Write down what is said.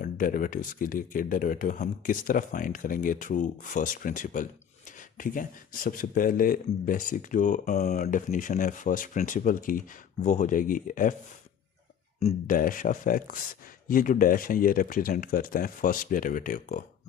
Derivatives के लिए कि डेरिवेटिव हम किस तरह फाइंड करेंगे through first principle. ठीक है, सबसे पहले बेसिक जो डेफिनेशन है फर्स्ट प्रिंसिपल की वो हो जाएगी F dash of x. ये जो डैश है ये रिप्रेजेंट करता है फर्स्ट डेरिवेटिव को।